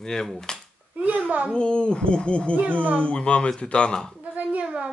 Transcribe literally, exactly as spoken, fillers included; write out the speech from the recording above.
Nie mów. Nie mam. Uhuhuhuhu, mamy Tytana. Dobra, nie mam.